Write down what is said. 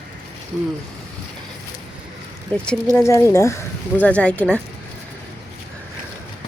দেখছেন কিনা জানি না, বোঝা যায় কিনা।